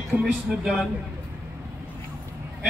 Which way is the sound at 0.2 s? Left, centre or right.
Centre.